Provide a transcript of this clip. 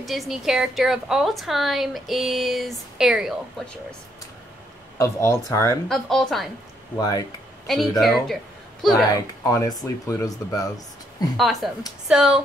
Disney character of all time is Ariel. What's yours? Of all time? Of all time. Like Pluto? Any character. Pluto. Like, honestly, Pluto's the best. Awesome. So,